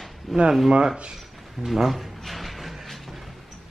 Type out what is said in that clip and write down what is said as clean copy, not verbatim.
Not much, no.